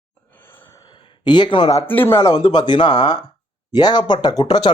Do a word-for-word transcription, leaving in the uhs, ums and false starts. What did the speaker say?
இயக்குனர் அட்லி மேலே வந்து பார்த்தீங்கன்னா ஏகப்பட்ட குற்றச்சாட்டு.